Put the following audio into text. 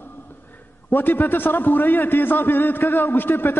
وتی پت سرا پورئی تیزاب ریتکگا و گوشتے پت۔